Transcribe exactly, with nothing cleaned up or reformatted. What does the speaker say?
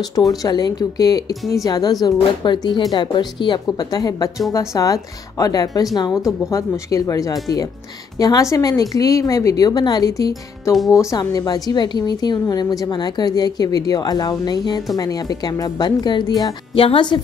Store चलें, क्योंकि इतनी ज़्यादा ज़रूरत पड़ती है डायपर्स की। आपको पता है बच्चों का साथ और डायपर्स ना हो तो बहुत मुश्किल पड़ जाती है। यहाँ से मैं निकली, मैं वीडियो बना रही थी तो वो सामने बाजी बैठी हुई थी, उन्होंने मुझे मना कर दिया कि वीडियो अलाउ नहीं है, तो मैंने यहाँ पे कैमरा बंद कर दिया। यहाँ से।